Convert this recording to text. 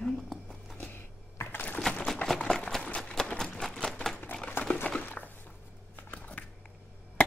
Ok.